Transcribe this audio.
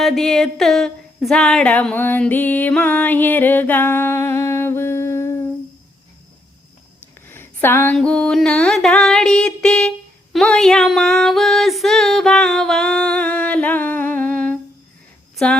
देत झाडामंदी माहेर गाव. सांगून धाडी ते मया मावस भावाला.